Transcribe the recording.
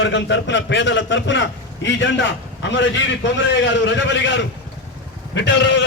వర్గం తరపున, పేదల తరపున ఈ జెండా అమరజీవి కొమరయ్య గారు, రజబలి గారు, విఠలరావు.